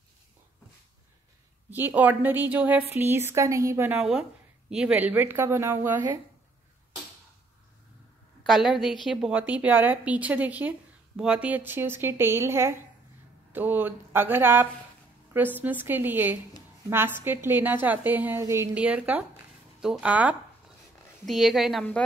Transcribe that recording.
ये ऑर्डिनरी जो है फ्लीस का नहीं बना हुआ, ये वेलवेट का बना हुआ है। कलर देखिए बहुत ही प्यारा है। पीछे देखिए बहुत ही अच्छी उसकी टेल है। तो अगर आप क्रिसमस के लिए मैस्केट लेना चाहते हैं रेनडियर का, तो आप दिए गए नंबर।